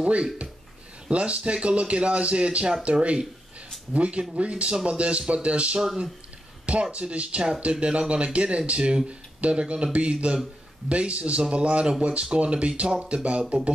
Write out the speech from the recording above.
Reap. Let's take a look at Isaiah chapter 8. We can read some of this, but there are certain parts of this chapter that I'm going to get into that are going to be the basis of a lot of what's going to be talked about. But